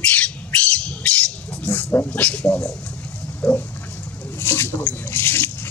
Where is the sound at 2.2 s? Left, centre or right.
Centre.